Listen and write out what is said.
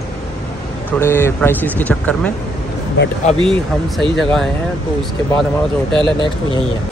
थोड़े प्राइसेस के चक्कर में, बट अभी हम सही जगह आए हैं। तो इसके बाद हमारा जो होटल है नेक्स्ट वो यहीं है।